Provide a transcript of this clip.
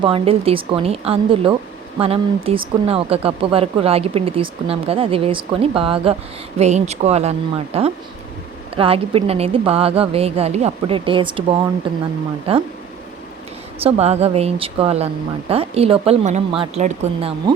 బాండిల్ తీసుకొని అందులో మనం తీసుకున్న ఒక కప్పు వరకు రాగిపిండి తీసుకున్నాం కదా, అది వేసుకొని బాగా వేయించుకోవాలన్నమాట. రాగిపిండి అనేది బాగా వేగాలి, అప్పుడే టేస్ట్ బాగుంటుందన్నమాట. సో బాగా వేయించుకోవాలన్నమాట. ఈ లోపల మనం మాట్లాడుకుందాము.